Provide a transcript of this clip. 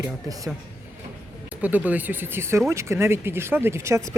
Сподобались ось ці сорочки, навіть підійшла до дівчат.